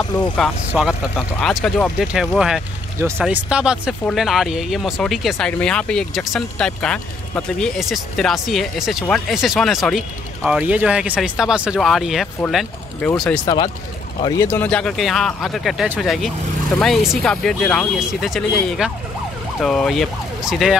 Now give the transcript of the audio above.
आप लोगों का स्वागत करता हूं। तो आज का जो अपडेट है वो है जो सरिस्ताबाद से 4 लेन आ रही है, ये मसौढ़ी के साइड में यहाँ पे एक जंक्शन टाइप का है, मतलब ये SS 83 है, SH1 है सॉरी। और ये जो है कि सरिस्ताबाद से जो आ रही है 4 लेन बेऊर सरिस्ताबाद, और ये दोनों जा कर के यहाँ आकर के अटैच हो जाएगी। तो मैं इसी का अपडेट दे रहा हूँ। ये सीधे चले जाइएगा तो ये सीधे।